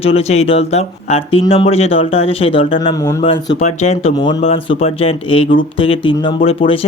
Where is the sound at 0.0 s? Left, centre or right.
Left.